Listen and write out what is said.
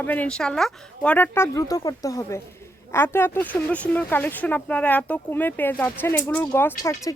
পাবেন ইনশাল্লাহ। অর্ডারটা দ্রুত করতে হবে। এত এত সুন্দর সুন্দর কালেকশন আপনারা এত কমে পেয়ে যাচ্ছেন। এগুলোর গজ থাকছে।